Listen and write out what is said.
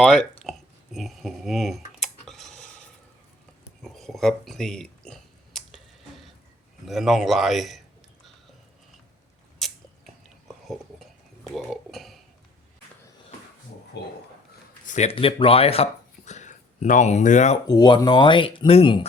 อย อื้อหือ โอ้โหครับนี่ เนื้อน่องลาย โอ้โห ว้าว โอ้โห เสร็จเรียบร้อยครับ น่องเนื้อวัวน้อยนึ่ง